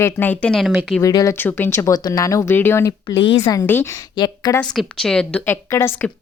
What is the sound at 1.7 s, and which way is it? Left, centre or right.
Speech, left.